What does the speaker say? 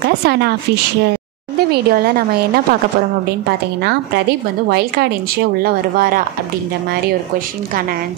Sana official. இந்த வீடியோவில் நம்ம என்ன பார்க்க போகிறோம் அப்படின்னு பார்த்தீங்கன்னா, பிரதீப் வந்து வைல்ட் கார்டு என்ட்ரியாக உள்ளே வருவாரா அப்படிங்கிற மாதிரி ஒரு கொஷினுக்கான.